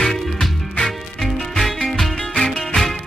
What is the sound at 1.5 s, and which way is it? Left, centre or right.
Music, centre.